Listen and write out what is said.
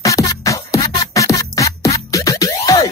(no speech)